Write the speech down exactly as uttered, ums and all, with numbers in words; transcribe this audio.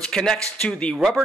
Which connects to the rubber.